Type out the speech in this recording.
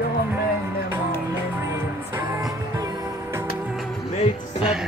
Made to 7.